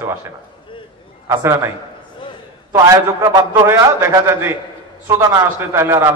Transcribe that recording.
আসে না, আছে না নাই? তো আয়োজকরা বাধ্য হয়ে দেখা যায় যে শ্রোতা না আসলে তাহলে আর।